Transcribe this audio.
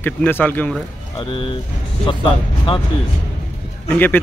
कितने साल की उम्र है? अरे 27, हाँ 30। इनके।